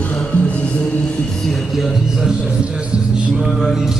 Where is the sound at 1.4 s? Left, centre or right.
Centre.